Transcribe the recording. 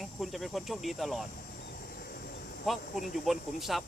คุณจะเป็นคนโชคดีตลอด เพราะคุณอยู่บนขุมทรัพย์